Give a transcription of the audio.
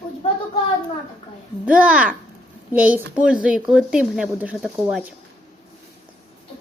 У тебя только одна такая. Да! Я использую, коли ти мене будеш атакувати.